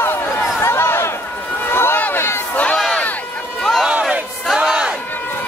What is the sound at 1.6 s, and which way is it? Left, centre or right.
Run, left.